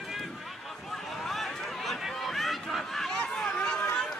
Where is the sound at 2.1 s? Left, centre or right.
Centre.